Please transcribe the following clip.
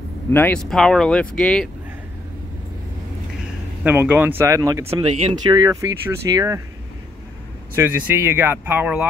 Nice power lift gate. Then we'll go inside and look at some of the interior features here. So as you see, you got power